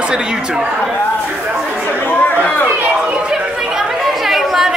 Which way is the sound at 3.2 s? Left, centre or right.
Centre.